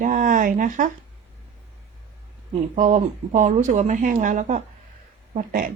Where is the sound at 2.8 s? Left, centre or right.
Right.